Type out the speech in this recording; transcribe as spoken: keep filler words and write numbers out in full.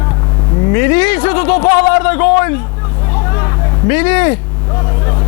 Melih şutu, topu ağlarda, gol. Melih.